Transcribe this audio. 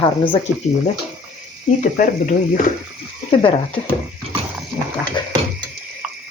Гарно закипіли. І тепер буду їх вибирати. Отак.